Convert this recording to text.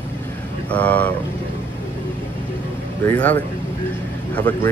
There you have it. Have a great